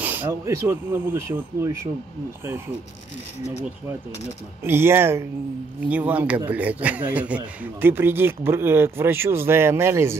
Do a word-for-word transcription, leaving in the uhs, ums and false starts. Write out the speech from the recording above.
А если вот на будущее, вот, ну, еще, ну, сказать, что на год хватит его, нет, на. Я не Ванга, блядь. Да, Да, да, я знаю, что не Ванга. Ты приди к, бр- э, к врачу, сдай анализы.